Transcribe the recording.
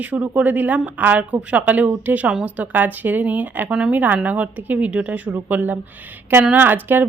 শুরু করে দিলাম। আর খুব সকালে উঠে সমস্ত কাজ সেরে নিয়ে এখন আমি রান্নাঘর থেকে ভিডিওটা শুরু করলাম, কেননা আজকে আর